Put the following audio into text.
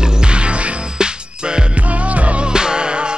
Bad travel fast.